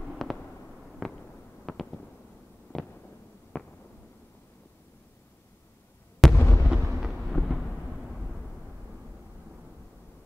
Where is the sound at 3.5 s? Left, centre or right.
Centre.